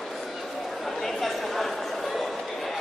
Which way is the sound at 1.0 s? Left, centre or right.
Centre.